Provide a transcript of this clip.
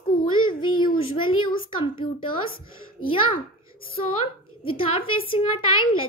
School, we usually use computers. Yeah. So without wasting our time,